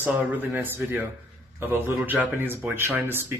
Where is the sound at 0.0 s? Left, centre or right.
Right.